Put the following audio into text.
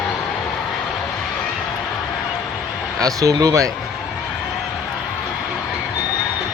เอาซูมดูใหม่